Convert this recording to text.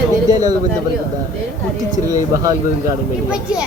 വിദ്യാലോകം എന്ന് പറയുന്ന കുറ്റിച്ചിറയിലെ മഹാത്ഭുതം കാണാൻ വേണ്ടിയാണ്.